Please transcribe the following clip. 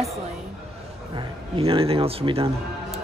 Wrestling. All right. You got anything else for me, Diamond?